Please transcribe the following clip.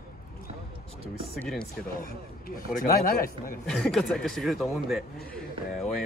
ちょっと薄すぎるんですけど、これからもっと活躍してくれると思うんで、応援。